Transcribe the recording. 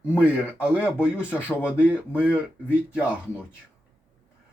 Мир, але боюся, що вони мир відтягнуть.